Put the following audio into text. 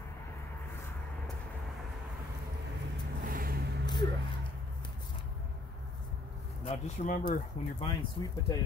Now just remember, when you're buying sweet potatoes,